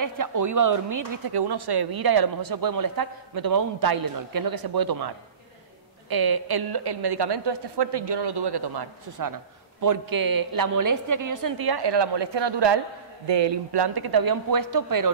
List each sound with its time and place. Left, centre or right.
0.0 s a woman's voice: right